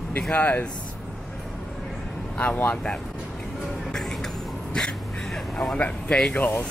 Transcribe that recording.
Because I want that bagel. I want that bagel.